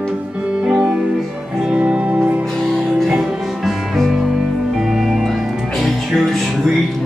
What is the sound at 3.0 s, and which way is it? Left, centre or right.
Music, centre.